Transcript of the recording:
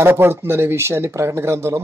కనపడుతుందనే విషయాన్ని ప్రకటన గ్రంథంలో.